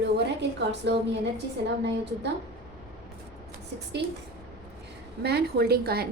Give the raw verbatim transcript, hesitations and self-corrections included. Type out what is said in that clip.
Oracle కార్డ్స్లో మీ energies ఎలా ఉన్నాయో చూద్దాం. Sixty man holding.